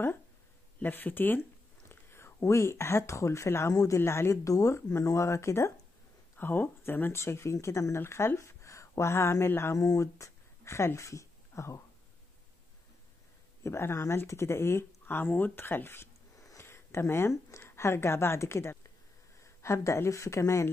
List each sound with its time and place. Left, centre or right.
0.8 s speech: left
6.3 s speech: left
13.7 s speech: left
16.3 s a sound: left
16.6 s speech: left